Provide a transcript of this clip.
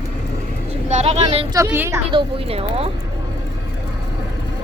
지금 날아가는 저 비행기도 보이네요.